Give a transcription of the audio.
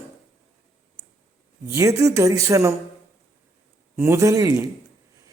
எது தரிசனம்? முதலில்